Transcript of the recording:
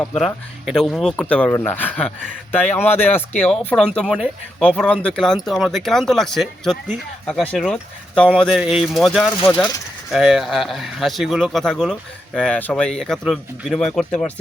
আপনারা এটা উপভোগ করতে পারবেন না। তাই আমাদের আজকে অফুরন্ত মনে, অফুরন্ত ক্লান্ত, আমাদের ক্লান্ত লাগছে সত্যি, আকাশের রোদ, তাও আমাদের এই মজার মজার হাসিগুলো, কথাগুলো সবাই একাত্র বিনিময় করতে পারছি।